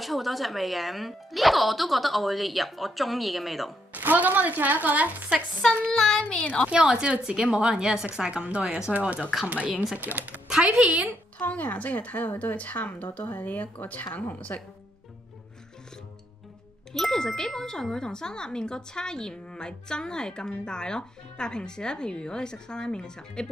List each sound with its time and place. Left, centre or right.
0.0 s speech: centre
3.9 s speech: right
5.9 s speech: centre
6.7 s a woman's voice: centre
8.9 s speech: right
10.5 s a woman's voice: centre
11.3 s speech: left
16.9 s speech: centre